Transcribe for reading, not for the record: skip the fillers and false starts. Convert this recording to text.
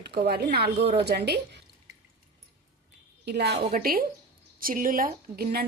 పెట్టుకోవాలి. నాలుగో రోజు అండి. ఇలా ఒకటి చిల్లుల గిన్నె.